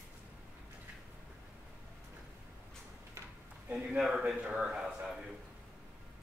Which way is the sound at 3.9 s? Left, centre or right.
Centre.